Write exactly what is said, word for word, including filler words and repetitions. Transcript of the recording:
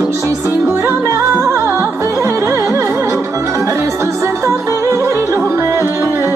Și singura mea avere, restul sunt averi lume.